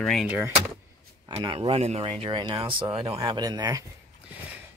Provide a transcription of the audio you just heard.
Ranger. I'm not running the Ranger right now, so I don't have it in there.